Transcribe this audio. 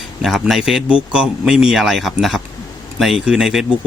นะครับใน Facebook ก็ไม่มีอะไรครับนะครับ คือใน Facebook